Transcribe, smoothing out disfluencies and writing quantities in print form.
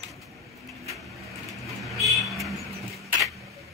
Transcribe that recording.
(no speech)